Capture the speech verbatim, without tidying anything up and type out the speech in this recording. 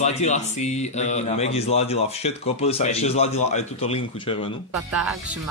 Zladila si... Uh, Maggie zladila všetko, pozri sa, ešte zladila aj túto linku červenú. Tak, že.